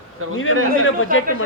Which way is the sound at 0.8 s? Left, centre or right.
Left.